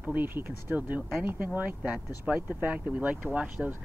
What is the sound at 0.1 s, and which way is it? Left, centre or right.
Speech, right.